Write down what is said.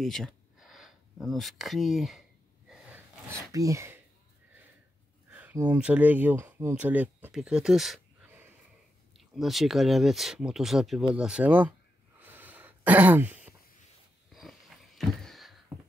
Aici. Nu scrie, spi. Nu înțeleg eu, nu înțeleg pe cât îs. Dar cei care aveți motosape vă dați seama.